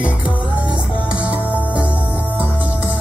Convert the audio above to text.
כל הזמן.